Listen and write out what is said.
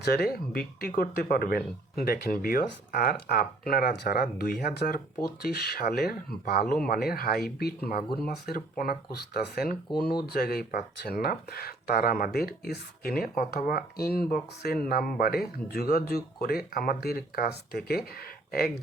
বাজারে বিক্রি করতে পারবেন। দেখেন ভিউয়ার্স, আর আপনারা যারা 2025 সালের ভালো মানের হাইব্রিড মাগুর মাছের পোনা খুঁজতেছেন, কোনো জায়গায় পাচ্ছেন না, তারা আমাদের স্ক্রিনে অথবা ইনবক্সের নাম্বারে যোগাযোগ করে আমাদের কাছ থেকে এক